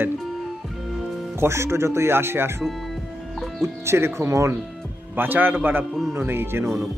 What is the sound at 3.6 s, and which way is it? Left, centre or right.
Speech, right.